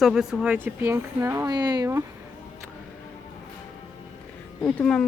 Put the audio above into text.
Osoby, słuchajcie, piękne, ojeju. No i tu mamy